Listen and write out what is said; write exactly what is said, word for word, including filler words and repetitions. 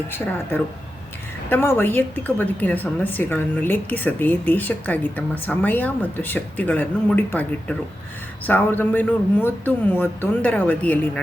ಅಧ್ಯಕ್ಷರಾದರು. ತಮ್ಮ ವೈಯಕ್ತಿಕ ಬದುಕಿನ ಸಮಸ್ಯೆಗಳನ್ನು ಲೆಕ್ಕಿಸದೆ ದೇಶಕ್ಕಾಗಿ ತಮ್ಮ ಸಮಯ ಮತ್ತು ಶಕ್ತಿಗಳನ್ನು ಮುಡಿಪಾಗಿಟ್ಟರು. ಸಾವಿರದ ಒಂಬೈನೂರ ಮೂವತ್ತು ಮೂವತ್ತೊಂದರ ಅವಧಿಯಲ್ಲಿ.